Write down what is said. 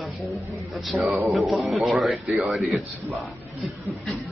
That's all No mythology. more at the audience flop.